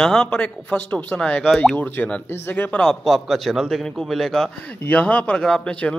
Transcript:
यहाँ पर एक फर्स्ट ऑप्शन आएगा your channel, इस जगह पर आपको आपका चैनल देखने को मिलेगा। यहाँ पर अगर आपने चैनल